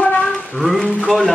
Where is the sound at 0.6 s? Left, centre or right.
Centre.